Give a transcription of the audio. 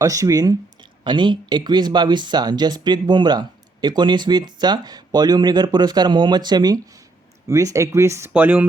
अश्विन आणि 21-22चा जसप्रीत बुमरा, 19-20चा पॉली उमरीगर पुरस्कार मोहम्मद शमी, 20-21 पॉली.